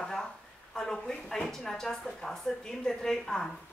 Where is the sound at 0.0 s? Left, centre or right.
Centre.